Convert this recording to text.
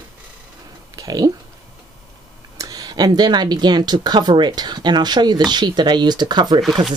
Okay. And then I began to cover it, and I'll show you the sheet that I used to cover it because